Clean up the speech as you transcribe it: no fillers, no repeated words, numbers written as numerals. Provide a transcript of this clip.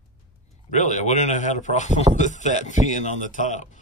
Really, I wouldn't have had a problem with that being on the top.